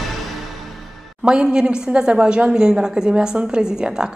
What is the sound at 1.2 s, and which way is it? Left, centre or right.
A woman's voice, centre.